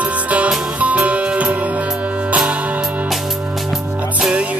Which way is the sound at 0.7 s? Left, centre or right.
Right.